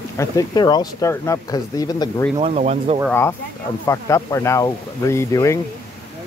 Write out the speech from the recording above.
I think they're all starting up because even the green one, the ones that were off and fucked up, are now redoing.